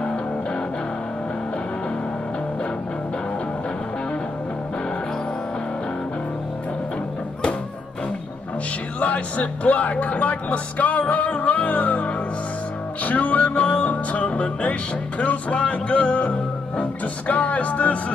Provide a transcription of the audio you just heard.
She lights it black like mascara runs, chewing on termination pills like gum, disguised as a